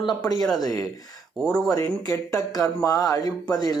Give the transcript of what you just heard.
சொல்லப்படுகிறது. ஒருவரின் கெட்ட கர்மா அழிப்பதில்.